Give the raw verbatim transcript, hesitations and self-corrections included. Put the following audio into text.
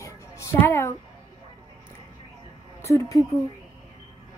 Shout out to the people.